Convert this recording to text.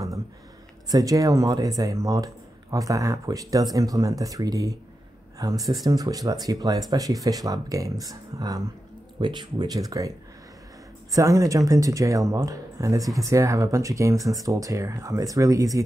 Them. So JLMod is a mod of that app which does implement the 3D systems, which lets you play especially Fishlab games, which is great. So I'm going to jump into JLMod, and as you can see, I have a bunch of games installed here. It's really easy.